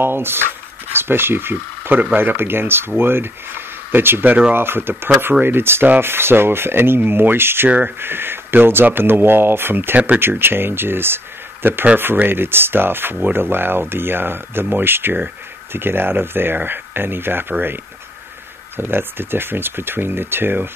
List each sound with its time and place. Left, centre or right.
0.0 s speech: right
18.8 s speech: right